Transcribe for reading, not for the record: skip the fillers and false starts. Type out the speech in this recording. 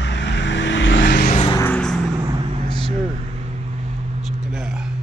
Yes, sir. Check it out.